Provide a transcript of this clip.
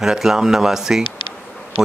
Ratlam 89।